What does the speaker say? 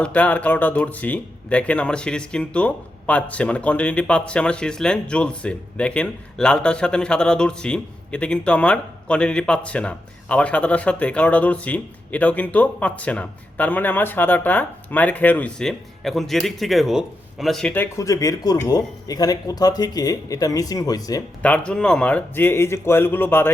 লালটা আর কালোটা ধরছি, দেখেন আমার সিরিজ কিন্তু পাচ্ছে, মানে কন্টিনিউটি পাচ্ছে, আমার সিরিজ লাইন জ্বলছে। দেখেন লালটার সাথে আমি সাদাটা ধরছি, এতে কিন্তু আমার কন্টিনিউটি পাচ্ছে না। আবার সাদাটার সাথে কালোটা ধরছি, এটাও কিন্তু পাচ্ছে না। তার মানে আমার সাদাটা মায়ের খেয়ে রইছে। এখন যেদিক থেকে হোক আমরা সেটাই খুঁজে বের করব এখানে কোথা থেকে এটা মিসিং হয়েছে। তার জন্য আমার যে এই যে কয়েলগুলো বাঁধাই।